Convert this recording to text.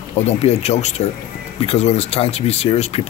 Or don't be a jokester, because when it's time to be serious, people